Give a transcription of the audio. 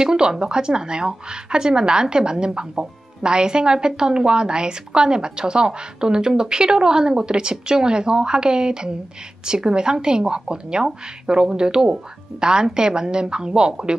지금도 완벽하진 않아요. 하지만 나한테 맞는 방법, 나의 생활 패턴과 나의 습관에 맞춰서 또는 좀 더 필요로 하는 것들에 집중을 해서 하게 된 지금의 상태인 것 같거든요. 여러분들도 나한테 맞는 방법, 그리고